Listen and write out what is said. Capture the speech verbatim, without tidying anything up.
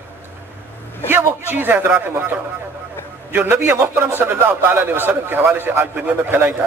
ये वो चीज है हज़रात मोहतरम जो नबी मोहतरम सल्लल्लाहु अलैहि वसल्लम के हवाले से आज दुनिया में फैलाई जा।